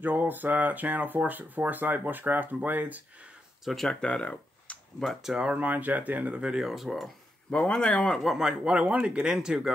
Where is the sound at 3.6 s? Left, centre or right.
Centre.